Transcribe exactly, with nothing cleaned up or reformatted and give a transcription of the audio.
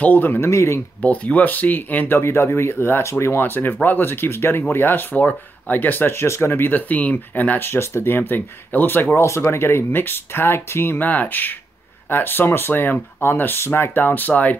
Told him in the meeting, both U F C and W W E, that's what he wants. And if Brock Lesnar keeps getting what he asked for, I guess that's just gonna be the theme, and that's just the damn thing. It looks like we're also gonna get a mixed tag team match at SummerSlam on the SmackDown side.